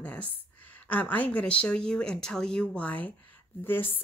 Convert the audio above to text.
This. I am going to show you and tell you why this